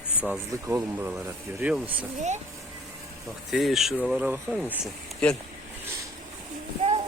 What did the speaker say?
Sazlık oğlum buralar hep, görüyor musun? Ne? Bak te şuralara bakar mısın? Gel.